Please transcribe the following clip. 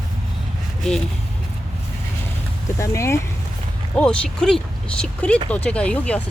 예. 그 다음에 시크릿도 제가 여기 와서.